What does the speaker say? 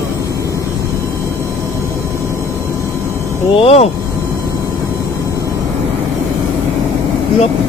โอ้ เกือบ